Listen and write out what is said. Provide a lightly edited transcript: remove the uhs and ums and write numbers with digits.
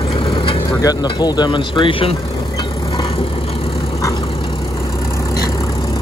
We're getting the full demonstration.